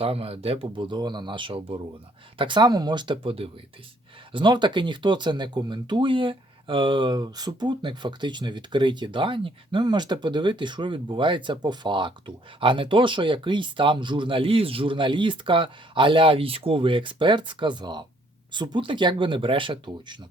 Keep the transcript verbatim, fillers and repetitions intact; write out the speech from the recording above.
Саме де побудована наша оборона. Так само можете подивитись. Знов таки ніхто це не коментує. Е, супутник, фактично відкриті дані. Ну, ви можете подивитись, що відбувається по факту, а не то, що якийсь там журналіст, журналістка, аля військовий експерт сказав. Супутник якби не бреше точно.